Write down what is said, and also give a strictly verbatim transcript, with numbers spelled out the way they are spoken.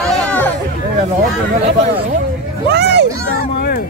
A los otros no le pagan. Vamos a ver.